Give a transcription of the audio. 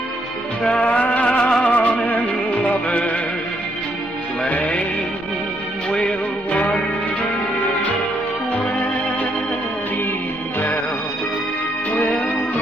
Down in Lover's Lane we'll wander, wedding bells will.